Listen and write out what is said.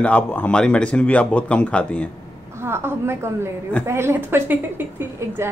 आप हमारी मेडिसिन भी आप बहुत कम खाती हैं। हाँ, अब मैं कम ले रही हूँ, पहले तो ले रही थी।